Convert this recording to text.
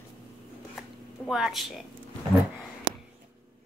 Watch it.